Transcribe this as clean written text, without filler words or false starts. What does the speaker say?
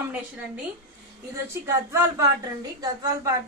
Combination అండి. ఇది వచ్చి గద్వాల్ బార్డర్ అండి. గద్వాల్ బార్డర్.